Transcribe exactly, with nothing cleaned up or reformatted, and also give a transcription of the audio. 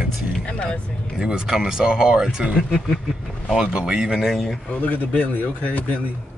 T. I'm not listening to you. You was coming so hard too. I was believing in you. Oh, look at the Bentley. Okay, Bentley.